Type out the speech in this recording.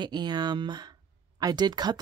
I did cut